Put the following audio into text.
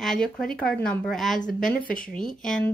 Add your credit card number as the beneficiary and